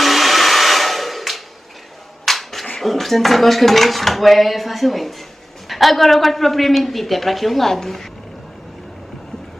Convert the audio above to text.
Portanto, seca os cabelos bué facilmente. Agora o quarto propriamente dito é para aquele lado.